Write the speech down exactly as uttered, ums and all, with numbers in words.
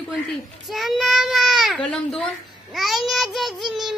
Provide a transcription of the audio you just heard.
कोणती? कलम दोन.